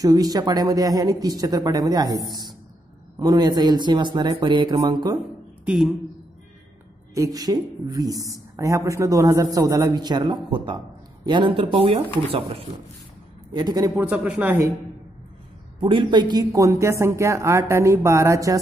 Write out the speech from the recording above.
24च्या पाड्यामध्ये आहे आणि 30च्या तर पाड्यामध्ये आहेच, म्हणून याचा LCM असणार आहे पर्याय क्रमांक 3, 120. आणि हा प्रश्न 2014ला विचारला होता. यानंतर पाहूया पुढचा प्रश्न. या ठिकाणी पुढचा प्रश्न आहे, पुढीलपैकी कोणत्या संख्या 8 आणि 12च्या